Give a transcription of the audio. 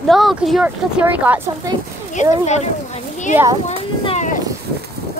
No, because he already got something. He has a better one. He has one that.